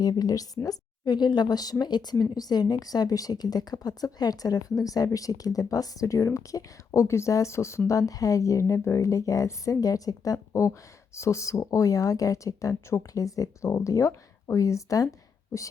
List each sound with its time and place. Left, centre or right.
0.0 s a woman's voice: left
4.8 s speech: left
10.3 s speech: left